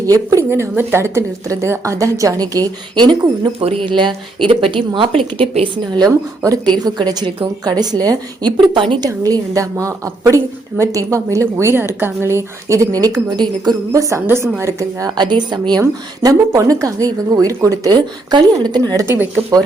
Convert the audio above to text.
எப்படிங்க நாம தடுத்து நிறுத்துறது? அதான் ஜானகி, எனக்கு ஒன்றும் புரியல. இதை பற்றி மாப்பிள்ளை கிட்டே பேசினாலும் ஒரு தீர்வு கிடைச்சிருக்கும். கடைசியில் இப்படி பண்ணிட்டாங்களே அந்த அம்மா, அப்படி நம்ம தீபா மேல உயிரா இருக்காங்களே, இதை நினைக்கும் போது எனக்கு ரொம்ப சந்தோஷமா இருக்குங்க. அதே சமயம் நம்ம பொண்ணுக்காக இவங்க உயிர் கொடுத்து கல்யாணத்தை நடத்தி வைக்க போறாங்க.